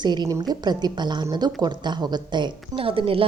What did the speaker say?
ಸೇರಿ ನಿಮಗೆ ಪ್ರತಿಫಲ ಅನ್ನೋದು ಕೊಡ್ತಾ ಹೋಗುತ್ತೆ. ಇನ್ನು ಅದನ್ನೆಲ್ಲ.